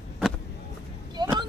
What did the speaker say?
Quiero un